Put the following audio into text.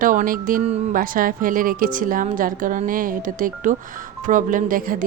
অনেক দিন বাসায় ফেলে রেখেছিলাম, যার কারণে এটাতে একটু প্রবলেম দেখা।